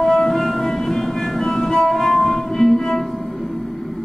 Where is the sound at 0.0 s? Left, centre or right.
Centre.